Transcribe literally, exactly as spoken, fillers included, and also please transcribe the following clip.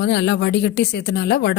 வந்து நல்லா வடிகட்டி சேர்த்தனால வடை.